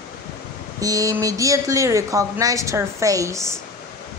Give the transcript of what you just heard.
He immediately recognized her face.